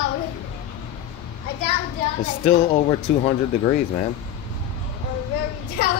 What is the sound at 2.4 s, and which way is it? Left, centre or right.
Speech, left.